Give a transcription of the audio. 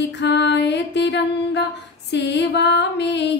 दिखाए तिरंगा, सेवा में।